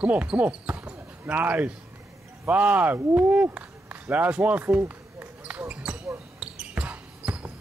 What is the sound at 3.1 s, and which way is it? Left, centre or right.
Run, right.